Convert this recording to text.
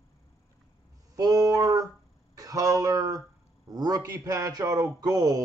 4-color rookie patch auto gold.